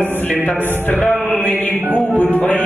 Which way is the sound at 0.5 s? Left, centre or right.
Left.